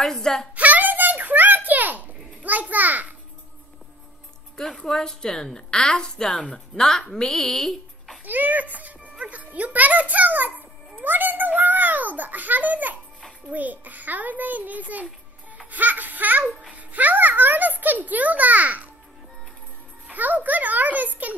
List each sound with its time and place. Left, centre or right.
0.0 s a woman's voice: centre
0.6 s a sound: right
4.6 s a woman's voice: centre
8.3 s a child's voice: right
11.0 s a sound: right
13.5 s a child's voice: right
20.1 s a child's voice: right